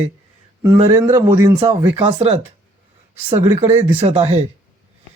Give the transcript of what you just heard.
नरेंद्र मोदींचा विकास रथ सगळीकडे दिसत आहे.